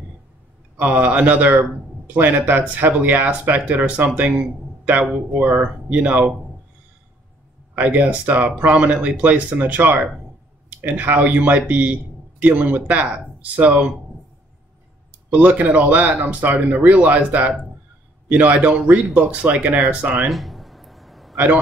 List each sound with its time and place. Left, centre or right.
0.7 s speech: right
7.7 s speech: right
15.3 s speech: right
20.2 s a sound: centre